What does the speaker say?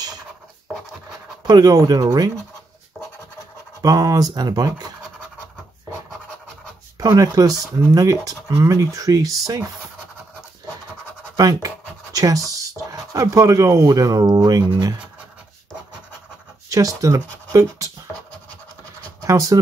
Pot of gold and a ring. Bars and a bike. Pearl necklace, nugget, money tree, safe. Bank, chest, a pot of gold and a ring. Chest and a boat. House and a